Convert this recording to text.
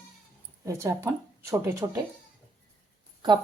याचे आपण छोटे छोटे काप.